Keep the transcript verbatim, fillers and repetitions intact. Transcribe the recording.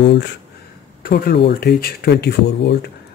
Volt, total voltage twenty-four volt.